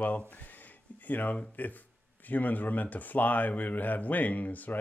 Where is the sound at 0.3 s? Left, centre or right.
Left.